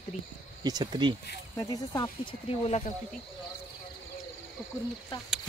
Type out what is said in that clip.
ये छतरी, मैं तो इसे सांप की छतरी बोला करती थी। कुकुरमुत्ता।